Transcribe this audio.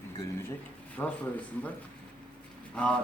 Görünecek. Daha sonrasında.